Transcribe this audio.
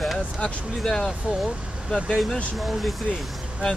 Actually, there are four, but they mention only three. And